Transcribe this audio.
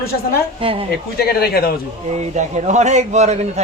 মানুষ আছে না, হ্যাঁ। এই কুইটা কেটে রেখে দেওয়া যাবে। এই দেখেন অনেক বড় কিন্তু।